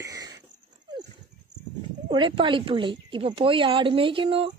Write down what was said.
உழைப்பாளி பிள்ளை. இப்போ போய் ஆடு மேய்க்கணும்.